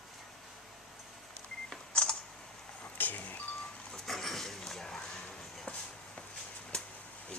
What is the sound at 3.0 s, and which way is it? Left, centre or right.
Reversing beeps, left.